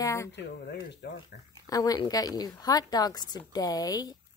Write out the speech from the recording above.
Them two over there is darker. I went and got you hot dogs today.